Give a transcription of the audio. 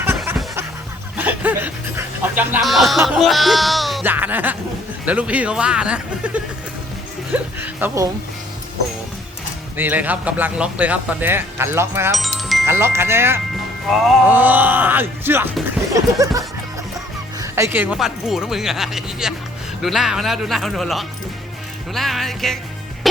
เอาจำนำเรา อย่านะ เดี๋ยวลูกพี่เขาว่านะ ครับผมโอ้นี่เลยครับกำลังล็อกเลยครับตอนนี้ขันล็อกนะครับ ขันล็อกขันยังไงฮะโอ้ยเชือกไอ้เก่งมาปั้นผูนะมึงไงเหี้ยดูหน้ามันนะดูหน้ามันหัวเราะดูหน้ามันไอ้เก่ง